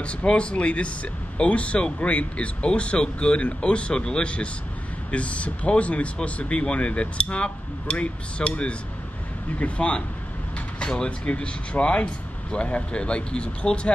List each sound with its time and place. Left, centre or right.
0.0 s speech: left